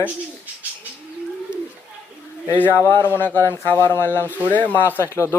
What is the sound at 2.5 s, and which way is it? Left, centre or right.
Speech, left.